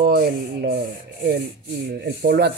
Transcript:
el polo.